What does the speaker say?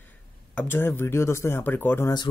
अब जो है वीडियो दोस्तों यहाँ पर रिकॉर्ड होना शुरू।